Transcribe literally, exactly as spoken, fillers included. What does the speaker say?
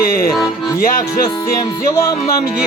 Як же з цим зілом нам їхати?